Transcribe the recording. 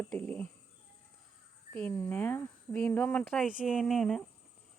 കിട്ടില്ലേ. പിന്നെ വീണ്ടും അമ്മ ട്രൈ ചെയ്യുക തന്നെയാണ്.